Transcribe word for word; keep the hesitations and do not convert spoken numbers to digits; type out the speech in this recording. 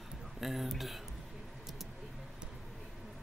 And.